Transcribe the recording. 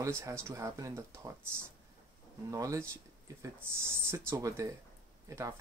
Knowledge has to happen in the thoughts. Knowledge, if it sits over there, it after.